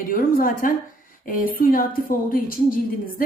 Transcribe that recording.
Ediyorum. Zaten suyla aktif olduğu için cildinizde.